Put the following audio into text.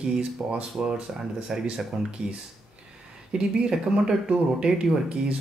Keys, passwords and the service account keys. It will be recommended to rotate your keys.